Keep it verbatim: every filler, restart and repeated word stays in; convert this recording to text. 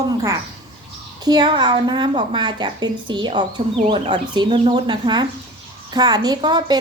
มค่ะ เคี้ยวเอาน้ำออกมาจะเป็นสีออกชมพูอ่อนๆสีนุดๆนะคะ ค่ะนี่ก็เป็น